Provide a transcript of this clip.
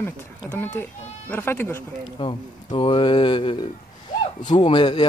Einmitt, þetta myndi vera fætingur sko. Já, og þú með, já.